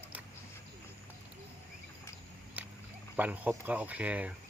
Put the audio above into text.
ฟันครบก็โอเค